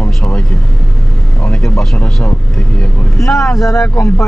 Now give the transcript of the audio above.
সবাইকে অনেকের বাসা টাসা থেকে ইয়ে করে দিছে। না, যারা কোম্পানি।